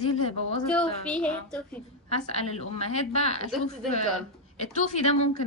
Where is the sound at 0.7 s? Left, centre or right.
Centre.